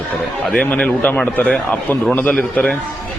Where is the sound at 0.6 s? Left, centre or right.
Left.